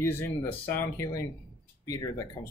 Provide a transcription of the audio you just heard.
Using the sound healing beater that comes.